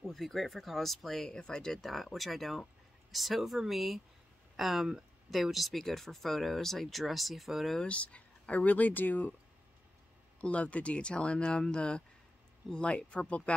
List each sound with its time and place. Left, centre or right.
0.0 s speech: centre
7.8 s speech: left
10.4 s speech: left